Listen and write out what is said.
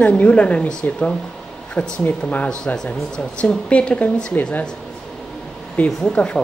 Ny olana misy eto amiko fa tsy mety mahazo zaza mihitsy aho, tsy mipetraka mihitsy ilay zaza, bevoka fa.